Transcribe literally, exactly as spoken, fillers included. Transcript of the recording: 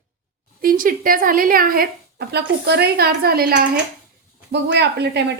तीन शिट्ट्या झालेल्या आहेत. आपला कुकरही गार झालेला आहे. बघूया आपले टोमॅटो.